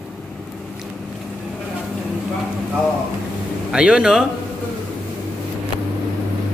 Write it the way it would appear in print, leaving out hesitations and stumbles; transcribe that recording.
Ayun, oh.